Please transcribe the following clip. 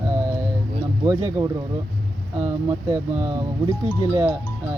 ನಮ್ಮ ಭೋಜೇಗೌಡರವರು, ಮತ್ತು ಉಡುಪಿ ಜಿಲ್ಲೆಯ.